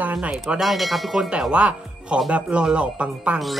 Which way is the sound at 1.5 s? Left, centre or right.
Right.